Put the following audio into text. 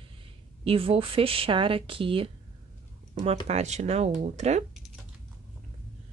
E vou fechar aqui uma parte na outra.